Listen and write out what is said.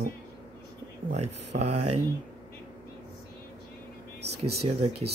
Wi-Fi. Esqueci a daqui.